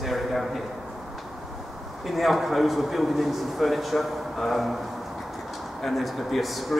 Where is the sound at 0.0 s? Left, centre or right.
Centre.